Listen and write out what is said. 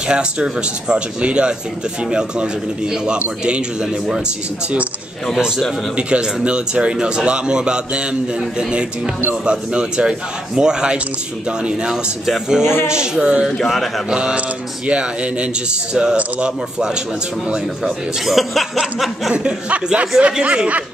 Castor versus Project Leda. I think the female clones are going to be in a lot more danger than they were in season 2. Almost definitely. Because the military knows a lot more about them than they do know about the military. More hijinks from Donnie and Allison. Definitely. For sure. Gotta have more hijinks. Yeah, and just a lot more flatulence from Helena probably as well. Because that girl can eat.